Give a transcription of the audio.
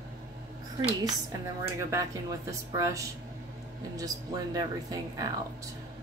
Crease, and then we're gonna go back in with this brush and just blend everything out.